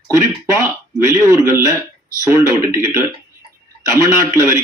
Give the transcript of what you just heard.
குறிப்பா வெளியூர்கள்ல sold out ticket. தமிழ்நாட்டில் வரைக்கும்.